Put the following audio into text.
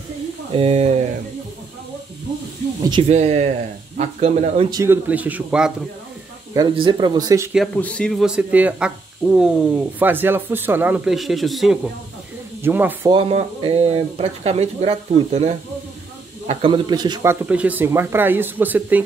E tiver a câmera antiga do PlayStation 4, quero dizer para vocês que é possível você ter fazer ela funcionar no PlayStation 5 de uma forma praticamente gratuita, né? A câmera do PlayStation 4 e do PlayStation 5. Mas para isso você tem